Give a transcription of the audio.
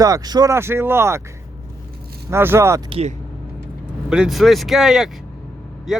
Так, що наш лак на жатки? Блін, слизьке, як.